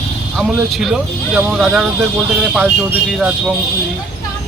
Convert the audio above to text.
আমলে ছিল, যেমন রাজাদের বলতে গেলে পাল চৌধুরী, রাজবংশী।